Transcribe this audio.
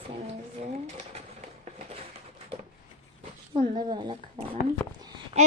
Bunu da böyle koyalım.